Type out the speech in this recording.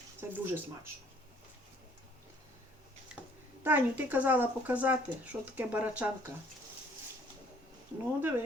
Це дуже смачно. Таню, ти казала показати, що таке барачанка. Ну, диви.